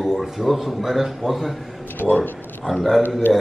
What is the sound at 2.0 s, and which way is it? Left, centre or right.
Speech, left.